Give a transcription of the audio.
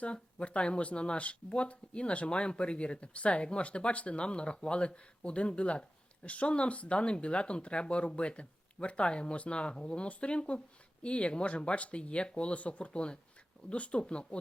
Вертаємось на наш бот і нажимаємо "Перевірити". Все, як можете бачити, нам нарахували один білет. Що нам з даним білетом треба робити? Вертаємось на головну сторінку і, як можемо бачити, є колесо фортуни. Доступно.